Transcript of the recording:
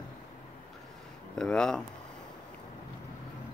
There we are.